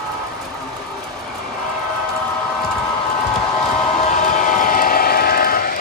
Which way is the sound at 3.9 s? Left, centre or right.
Left.